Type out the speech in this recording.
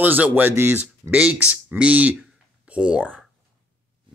At Wendy's makes me poor.